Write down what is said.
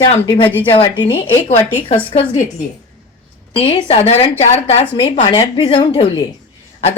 आमटी भाजीच्या वाटीनी 1 वाटी खसखस घेतली आहे. ती साधारण 4 तास मी पाण्यात भिजवून ठेवली आहे. आता.